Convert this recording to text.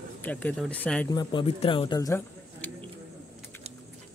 ट्याक्कै यतापट्टि साइडमा पवित्र होटल छ।